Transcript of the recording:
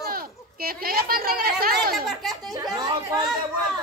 Que ellos van regresando. No, ¿cuál de vuelta?